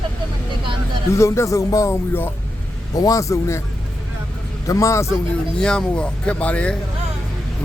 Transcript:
လူစုံတက်စုံပေါင်းပြီးတော့ဘဝစုံနဲ့ဓမ္မအစုံတွေကိုမြင်ရမှုတော့ခက်ပါတယ်။